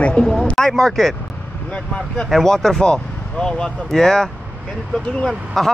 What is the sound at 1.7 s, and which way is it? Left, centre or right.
Speech, left.